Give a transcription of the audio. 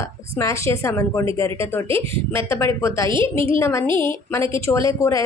Smash చేసామనుకోండి గరిటెతోటి మెత్తబడిపోతాయి. మిగిలినవన్నీ మనకి చోలే కూర.